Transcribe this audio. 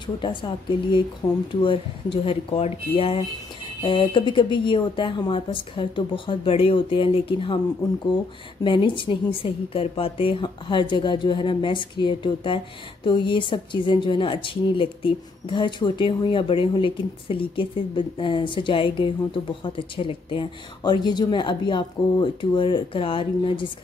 छोटा सा आपके लिए एक होम टूर जो है रिकॉर्ड किया है। कभी कभी ये होता है हमारे पास घर तो बहुत बड़े होते हैं लेकिन हम उनको मैनेज नहीं सही कर पाते, हर जगह जो है ना मैस क्रिएट होता है, तो ये सब चीज़ें जो है ना अच्छी नहीं लगती। घर छोटे हों या बड़े हों लेकिन सलीके से सजाए गए हों तो बहुत अच्छे लगते हैं। और ये जो मैं अभी आपको टूर करा रही हूँ ना, जिस